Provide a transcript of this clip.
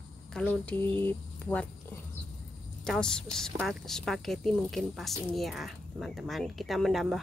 Kalau dibuat saus spaghetti mungkin pas ini ya teman-teman. Kita menambah.